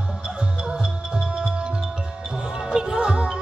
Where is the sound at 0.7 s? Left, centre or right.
Centre.